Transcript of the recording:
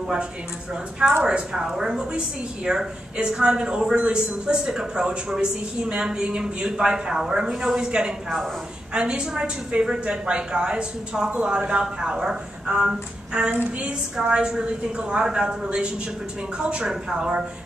Watch Game of Thrones, power is power, and what we see here is kind of an overly simplistic approach where we see He-Man being imbued by power, and we know he's getting power. And these are my two favorite dead white guys who talk a lot about power, and these guys really think a lot about the relationship between culture and power.